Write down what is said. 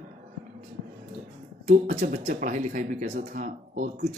तो अच्छा, बच्चा पढ़ाई लिखाई में कैसा था और कुछ?